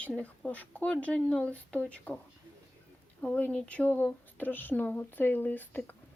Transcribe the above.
Пошкоджень на листочках, але нічого страшного, цей листик.